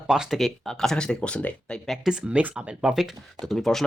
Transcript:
পাশ থেকে কাছাকাছি থেকে কোশ্চেন দেয়। তাই practice makes a man perfect. তো তুমি পড়াশোনা।